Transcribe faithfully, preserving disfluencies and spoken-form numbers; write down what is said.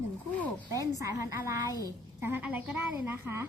หนึ่งคู่เป็นสายพันธุ์อะไร สายพันธุ์อะไรก็ได้เลยนะคะ